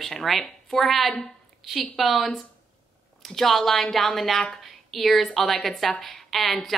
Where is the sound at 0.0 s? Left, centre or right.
Centre.